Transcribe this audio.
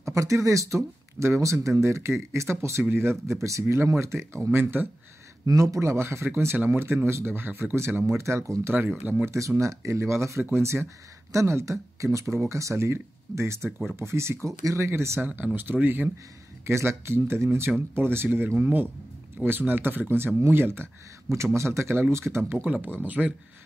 A partir de esto, debemos entender que esta posibilidad de percibir la muerte aumenta no por la baja frecuencia, la muerte no es de baja frecuencia, la muerte al contrario, la muerte es una elevada frecuencia tan alta que nos provoca salir de este cuerpo físico y regresar a nuestro origen, que es la quinta dimensión, por decirlo de algún modo, o es una alta frecuencia muy alta, mucho más alta que la luz, que tampoco la podemos ver.